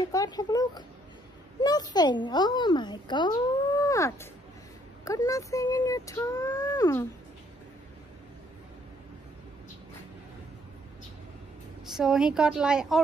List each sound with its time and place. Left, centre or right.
0.1 s speech: centre
11.8 s a woman's voice: centre